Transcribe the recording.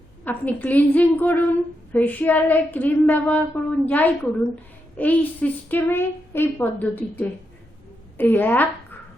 আপনি ক্লিনজিং করুন, ফেসিয়ালে ক্রিম ব্যবহার করুন, যাই করুন, এই সিস্টেমে, এই পদ্ধতিতে এই এক।